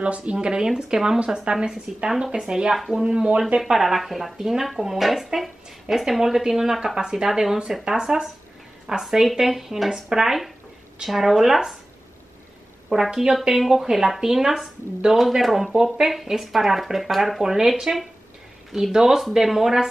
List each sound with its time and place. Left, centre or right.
0.3 s speech: right
3.7 s speech: centre
7.2 s speech: centre
12.9 s speech: centre
17.4 s speech: centre